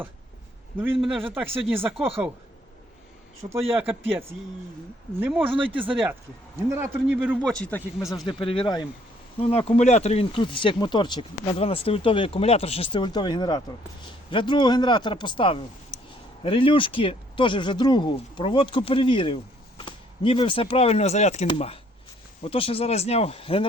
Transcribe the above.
Ну, він мене вже так сьогодні закохав, що то я капець. І не можу знайти зарядки. Генератор ніби робочий, так як ми завжди перевіряємо. Ну, на акумуляторі він крутиться як моторчик. На 12-вольтовий акумулятор, 6-вольтовий генератор. Вже другого генератора поставив. Релюшки теж вже другу. Проводку перевірив. Ніби все правильно, а зарядки нема. Ото що зараз зняв генератор.